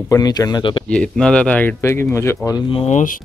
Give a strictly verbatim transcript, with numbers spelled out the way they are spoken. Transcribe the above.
ऊपर नहीं चढ़ना चाहता। ये इतना ज़्यादा हाइट पे है कि मुझे ऑलमोस्ट।